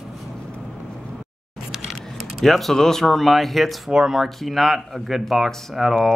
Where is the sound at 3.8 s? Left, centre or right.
Centre.